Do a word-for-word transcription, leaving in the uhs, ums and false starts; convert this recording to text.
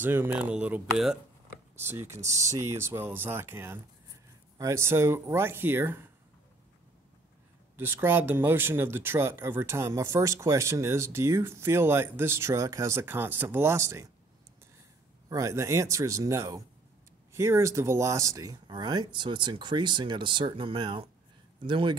Zoom in a little bit so you can see as well as I can. All right, so right here, describe the motion of the truck over time. My first question is, do you feel like this truck has a constant velocity? All right, the answer is no. Here is the velocity, all right? So it's increasing at a certain amount. And then we